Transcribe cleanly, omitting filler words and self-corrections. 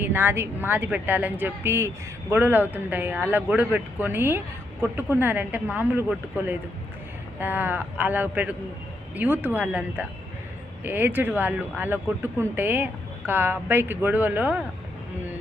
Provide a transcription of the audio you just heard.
నాది మాది పెట్టాలని చెప్పి గొడవలు అవుతుంటాయి. అలా గొడవ పెట్టుకొని కొట్టుకున్నారంటే మామూలు కొట్టుకోలేదు. అలా యూత్ వాళ్ళంతా, ఏజ్డ్ వాళ్ళు అలా కొట్టుకుంటే ఒక అబ్బాయికి గొడవలో.